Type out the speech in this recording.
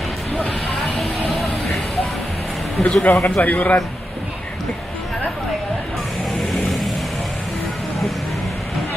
Nggak suka makan sayuran.